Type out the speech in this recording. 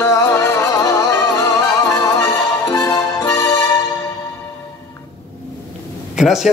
Gracias.